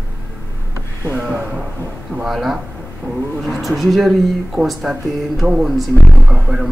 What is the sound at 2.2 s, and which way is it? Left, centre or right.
Speech, centre.